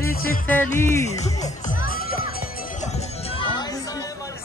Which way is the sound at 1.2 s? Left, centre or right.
Left.